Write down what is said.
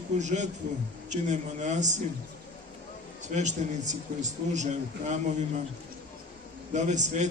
Žrtvu čine monasi, sveštenici koji služe u hramovima, da ove svete